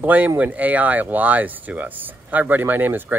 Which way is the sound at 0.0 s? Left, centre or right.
Right.